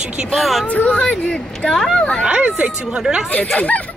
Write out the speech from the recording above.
You keep on. $200. I didn't say 200. I said 2.